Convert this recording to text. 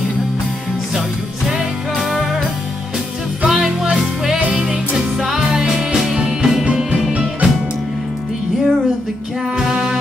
So you take her to find what's waiting inside. The year of the cat.